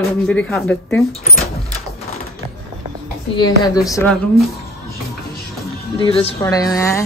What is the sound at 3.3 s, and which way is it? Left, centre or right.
Speech, centre.